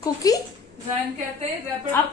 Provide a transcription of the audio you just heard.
Cookie जायन कहते हैं। आप।